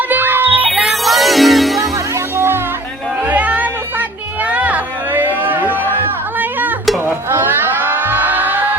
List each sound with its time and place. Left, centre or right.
0.1 s music: right
0.9 s music: centre
2.3 s music: right
3.2 s music: right
4.4 s a sound: right